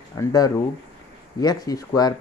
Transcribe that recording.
under root x square.